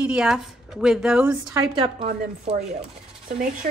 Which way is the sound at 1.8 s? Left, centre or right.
Right.